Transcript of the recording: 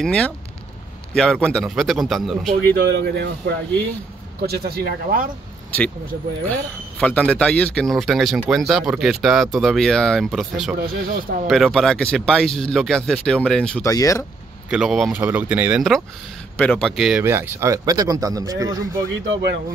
Y a ver, cuéntanos, vete contándonos. Un poquito de lo que tenemos por aquí. El coche está sin acabar, sí, como se puede ver. Faltan detalles que no los tengáis en cuenta. Exacto. Porque está todavía en proceso. En proceso estamos. Pero para que sepáis lo que hace este hombre en su taller, que luego vamos a ver lo que tiene ahí dentro, pero para que veáis. A ver, vete contándonos. Tenemos un poquito, bueno,